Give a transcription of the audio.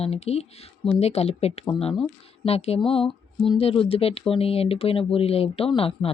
ముందే కలిపి పెట్టుకున్నాను. నాకేమో ముందే రుద్ది పెట్టుకొని ఎండిపోయిన పూరీలు వేయటం నాకు.